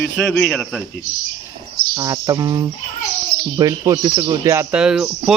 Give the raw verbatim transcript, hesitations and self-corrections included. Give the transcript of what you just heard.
सगळी ह्याला चालते. आता म- बैल पोते सगळं होते आता. फोन.